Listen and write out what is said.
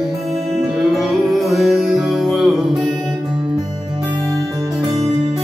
Ruin the world.